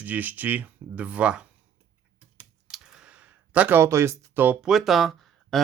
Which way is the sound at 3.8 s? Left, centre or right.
Right.